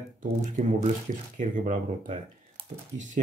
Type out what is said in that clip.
तो उसके मॉडुलस के स्क्वायर के बराबर होता है। तो इससे।